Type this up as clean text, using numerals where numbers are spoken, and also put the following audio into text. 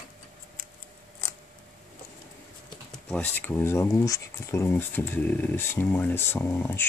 Пластиковые заглушки, которые мы снимали с самого начала.